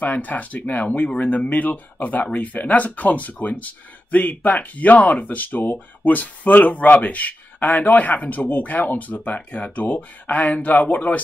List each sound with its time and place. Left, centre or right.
0.0 s speech: left